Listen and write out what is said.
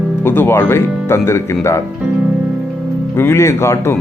புது வாழ்வை தந்திருக்கின்றார். விவிலியம் காட்டும்.